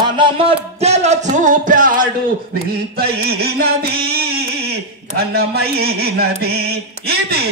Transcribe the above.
మన మధ్యల చూపాడు వింతైనది ఘనమైనది ఇది.